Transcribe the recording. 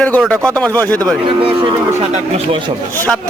গরুটা কত মাস বয়স হতে পারে? এটা বয়স এরকম 7-8 মাস বয়স হবে। 7।